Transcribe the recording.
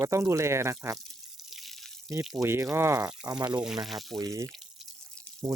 ก็ต้องดูแลนะครับ มีปุ๋ยก็เอามาลงนะครับ ปุ๋ย